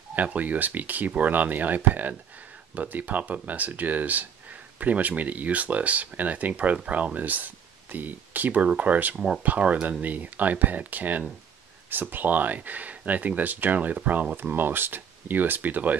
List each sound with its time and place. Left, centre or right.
0.1 s speech: right